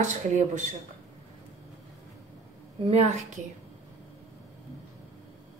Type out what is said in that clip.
Наш хлебушек. Мягкий.